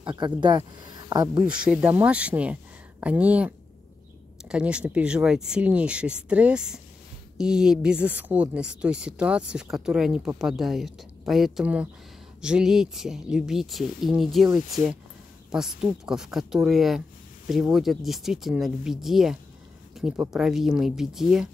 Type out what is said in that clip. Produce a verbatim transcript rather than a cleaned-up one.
А когда а бывшие домашние, они, конечно, переживают сильнейший стресс и безысходность той ситуации, в которую они попадают. Поэтому жалейте, любите и не делайте поступков, которые приводят действительно к беде, к непоправимой беде.